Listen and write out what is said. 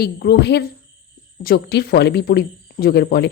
এই গ্রহের যোগটির ফলে, বিপরীত যোগের ফলে।